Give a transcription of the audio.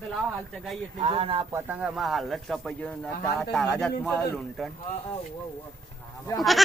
લાવો, હાલ ચગાઈએ એટલે. આ ના પતંગ આમાં હાલ જ કપાઈ ગયો ને. તારા જ હાથમાં લૂંટણ. હા, ઉવ્વ, ઉવ્વ.